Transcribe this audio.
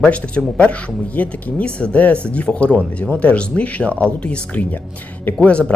Бачите, в цьому першому є таке місце, де сидів охоронець. Воно теж знищено, але тут є скриня, яку я забрав.